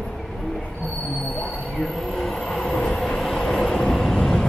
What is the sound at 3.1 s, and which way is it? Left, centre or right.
Vehicle, centre.